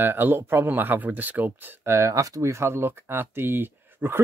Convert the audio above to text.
A little problem I have with the sculpt. After we've had a look at the